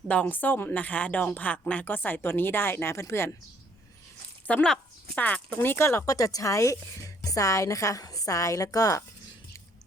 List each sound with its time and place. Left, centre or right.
0.1 s a woman's voice: centre
4.4 s speech: centre
5.5 s a woman's voice: left
6.1 s a woman's voice: left